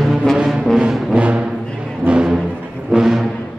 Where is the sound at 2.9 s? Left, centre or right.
Centre.